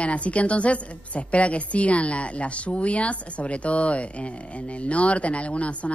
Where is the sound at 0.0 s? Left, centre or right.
Left.